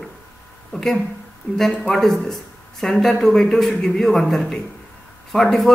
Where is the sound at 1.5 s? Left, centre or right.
Left.